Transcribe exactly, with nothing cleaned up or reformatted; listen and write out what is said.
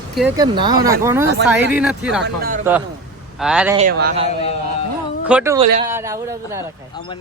કે કે નામ રાખવાનું છે, શાયરી નથી રાખવાની. તો અરે વાહ, ખોટું બોલે, આવું આવું ના રખાય.